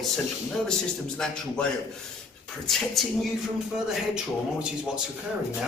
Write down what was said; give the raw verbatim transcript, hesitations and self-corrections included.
Central nervous system's natural way of protecting you from further head trauma, which is what's occurring now.